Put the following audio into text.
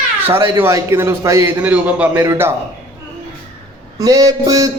ഉഷാറായിട്ട് വായിക്കുന്നുണ്ട് ഉസ്താദ്. എഴുതുന്ന രൂപം പറഞ്ഞു തരും കേട്ടോ.